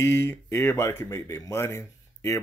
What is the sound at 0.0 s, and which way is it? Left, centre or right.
Speech, left.